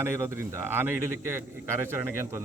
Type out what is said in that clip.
ಆನೆ ಇರೋದ್ರಿಂದ ಆನೆ ಹಿಡಿಲಿಕ್ಕೆ ಈ ಕಾರ್ಯಾಚರಣೆಗೆ ಏನು ತೊಂದರೆ.